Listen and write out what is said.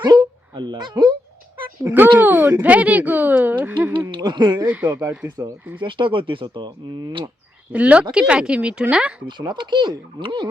আল্লাহ। Good, very good. এই তো পারতেছো, তুমি চেষ্টা করতেছো তো। লক্ষ্মী পাখি মিঠু না? তুমি সোনা পাখি।